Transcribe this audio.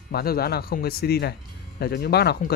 Bán theo giá là không cái CD này, để cho những bác nào không cần.